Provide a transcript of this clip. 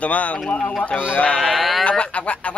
Tomá un trago de agua. Agua, agua, agua.